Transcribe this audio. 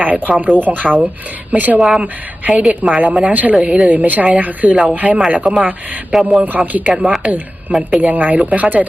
ายความรู้ของเขา ไม่ใช่ว่าให้เด็กมาแล้วมานั่งเฉลยให้เลยไม่ใช่นะคะ คือเราให้มาแล้วก็มาประมวลความคิดกันว่าเออมันเป็นยังไงลูกไม่เข้าใจ